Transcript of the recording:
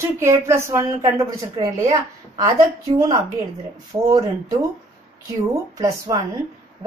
K plus 1 கண்டுபிடிச்சிருக்கிறேன் இல்லையா, அதை கியூன்னு அப்படி எழுதுறேன். 4 into q plus 1.